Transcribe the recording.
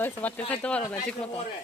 বাড়তে খাইতে পারো না ঠিক মতো।